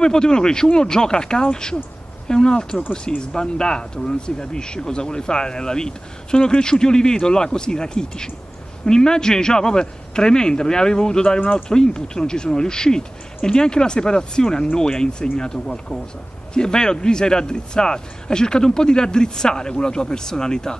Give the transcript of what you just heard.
Come potevano crescere? Uno gioca a calcio e un altro così sbandato, non si capisce cosa vuole fare nella vita. Sono cresciuti, io li vedo là così rachitici. Un'immagine, diciamo, proprio tremenda, perché avrei voluto dare un altro input, non ci sono riusciti. E neanche la separazione a noi ha insegnato qualcosa. Sì, è vero, tu ti sei raddrizzato, hai cercato un po' di raddrizzare quella tua personalità.